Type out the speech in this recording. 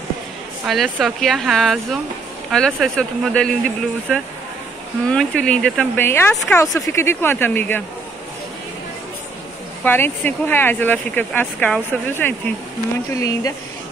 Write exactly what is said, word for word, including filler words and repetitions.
Olha só que arraso. Olha só esse outro modelinho de blusa. Muito linda também. As calças ficam de quanto, amiga? quarenta e cinco reais ela fica as calças, viu, gente? Muito linda.